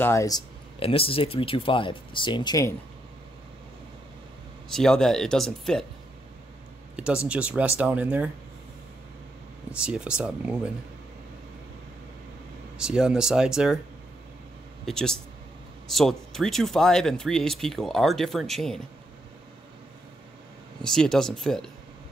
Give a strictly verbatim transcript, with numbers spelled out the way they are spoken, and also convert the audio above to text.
Size, and this is a three two five, the same chain. See how that it doesn't fit? It doesn't just rest down in there. Let's see if I stop moving. See on the sides there? It just, so three two five and three Ace Pico are different chain. You see it doesn't fit.